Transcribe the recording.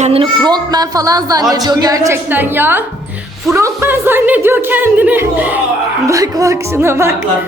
Kendini frontman falan zannediyor gerçekten ya. Frontman zannediyor kendini. Bak bak şuna bak.